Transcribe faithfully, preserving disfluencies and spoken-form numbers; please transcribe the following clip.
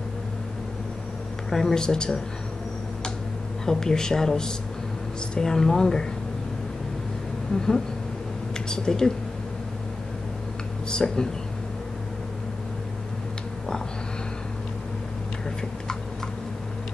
Primers are to help your shadows stay on longer. Mm-hmm. That's what they do. Certainly. Wow. Perfect.